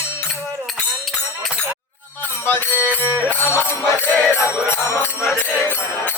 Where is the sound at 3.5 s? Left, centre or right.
Right.